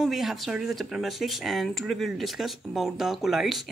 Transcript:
We have started the chapter number 6 and today we will discuss about the colloids.